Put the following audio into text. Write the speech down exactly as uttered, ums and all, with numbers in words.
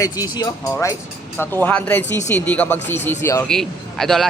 C C, oh. Alright? Sa two hundred c c, hindi ka magsisisi, okay? Idol, ah.